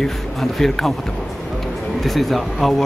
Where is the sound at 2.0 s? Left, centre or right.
Centre.